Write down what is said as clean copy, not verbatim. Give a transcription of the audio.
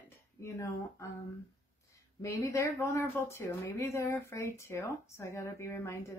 You know, maybe they're vulnerable too. Maybe they're afraid too. So I got to be reminded.